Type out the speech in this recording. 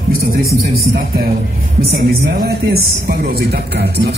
Visu to 360 attēlu mēs varam izvēlēties, pagrozīt apkārt un.